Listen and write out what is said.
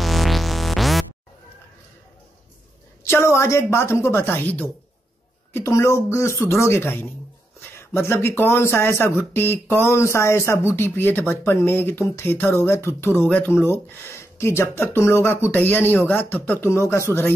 चलो आज एक बात हमको बता ही दो कि तुम लोग सुधरोगे का ही नहीं। मतलब कि कौन सा ऐसा घुट्टी, कौन सा ऐसा बूटी पिए थे बचपन में कि तुम थेथर हो गए, थुत्थुर हो गए तुम लोग, कि जब तक तुम लोगों का कुटैया नहीं होगा तब तक तुम लोगों का सुधरैया।